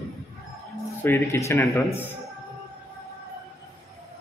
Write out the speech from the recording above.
So ఇది kitchen entrance.